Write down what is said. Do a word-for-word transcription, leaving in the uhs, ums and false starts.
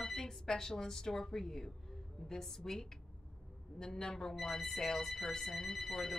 Something special in store for you this week. The number one salesperson for the